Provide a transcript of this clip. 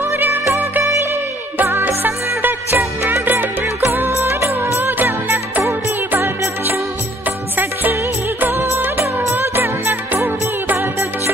വാസന്തചന്ദ്രൻ ഗോരോചനക്കുറി വരച്ചു, സഖി ഗോരോചനക്കുറി വരച്ചു.